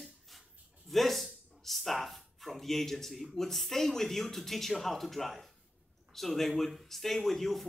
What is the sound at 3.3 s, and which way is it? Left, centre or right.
A man's voice, centre.